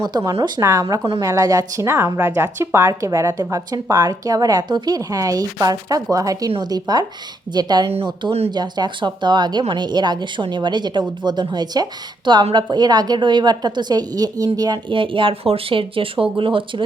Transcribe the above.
মতো মানুষ। না, আমরা কোনো মেলা যাচ্ছি না, আমরা যাচ্ছি পার্কে বেড়াতে। ভাবছেন পার্কে আবার এত ভিড়? হ্যাঁ, এই পার্কটা গুয়াহাটি নদী পার্ক, যেটা নতুন জাস্ট এক সপ্তাহ আগে, মানে এর আগের শনিবারে যেটা উদ্বোধন হয়েছে। তো আমরা এর আগের রবিবারটা তো সেই ইন্ডিয়ান এয়ারফোর্সের যে শোগুলো হচ্ছিলো।